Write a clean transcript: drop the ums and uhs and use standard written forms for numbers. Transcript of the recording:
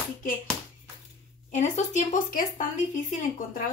Así que en estos tiempos que es tan difícil encontrar